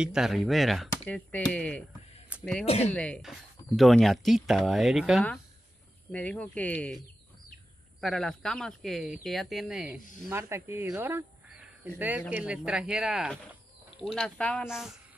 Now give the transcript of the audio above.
Tita Rivera. Me dijo que le... Doña Tita, ¿va, Erika? Ajá. Me dijo que para las camas que ya tiene Marta aquí y Dora, entonces que les trajera una sábana.